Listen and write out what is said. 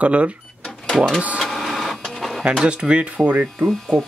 Color once and just wait for it to copy.